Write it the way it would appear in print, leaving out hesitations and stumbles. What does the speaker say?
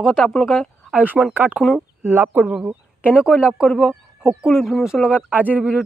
লগতে আপোনালোকে আয়ুষ্মান কাৰ্ডখনো লাভ কৰিব পাৰিব। কেনেকৈ লাভ কৰিব, সকলো ইনফৰমেশ্যনৰ লগত আজিৰ ভিডিঅ'ত।